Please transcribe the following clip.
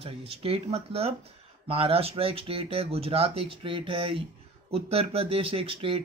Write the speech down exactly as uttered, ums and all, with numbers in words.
चाहिए। स्टेट मतलब महाराष्ट्र एक स्टेट है, गुजरात एक स्टेट है, उत्तर प्रदेश एक स्टेट।